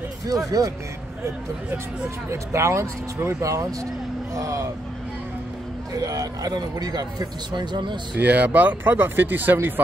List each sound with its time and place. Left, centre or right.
0.3 s speech: right
2.2 s speech: right
5.9 s speech: right
8.2 s speech: right